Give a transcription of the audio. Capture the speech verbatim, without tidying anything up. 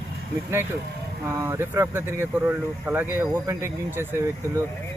Mid night రిఫ్రాఫ్గా తిరిగే కుర్రోళ్ళు, అలాగే ఓపెన్ డ్రింకింగ్ చేసే వ్యక్తులు.